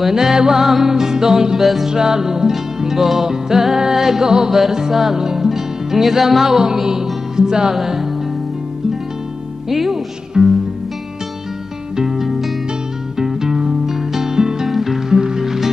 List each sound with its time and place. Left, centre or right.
0.0 s music: centre
1.6 s music: centre
1.9 s music: centre
9.7 s speech: centre
10.4 s music: centre
12.0 s music: centre